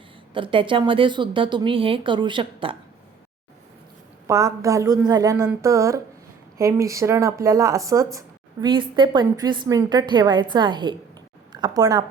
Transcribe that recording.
तर त्याच्यामध्ये सुद्धा तुम्ही हे करू शकता. पाक घालून झाल्यानंतर हे मिश्रण आपल्याला असंच 20 ते 25 मिनटं ठेवायचं आहे. आपण.